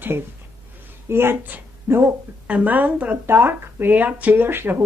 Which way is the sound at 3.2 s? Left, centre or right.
Right.